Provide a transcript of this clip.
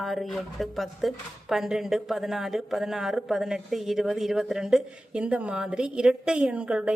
6, 8, 10, 12, 14, 16, 18, 20, 22 இந்த மாதிரி இரட்டை எண்களுடைய.